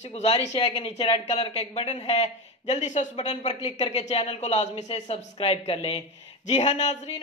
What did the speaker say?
गुजारिश है कि नीचे रेड कलर का एक बटन है, जल्दी से उस बटन पर क्लिक करके चैनल को लाजमी से सब्सक्राइब कर लें। जी हाँ नाजरीन।